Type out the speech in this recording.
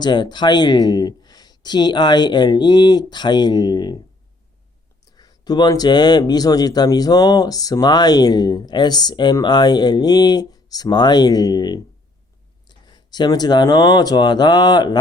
타일, tile, 타일. 두 번째, 미소 짓다 미소, smile, smile, smile. 세 번째 단어, 좋아하다,